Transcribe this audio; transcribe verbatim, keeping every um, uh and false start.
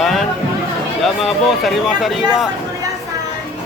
Yan. Yan mga boss, sariwa-sariwa.